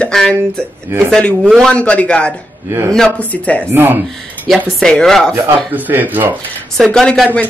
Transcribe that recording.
And it's only one Gully God. Yeah. No pussy test. None. You have to say it rough. You have to say it rough. So Gully God went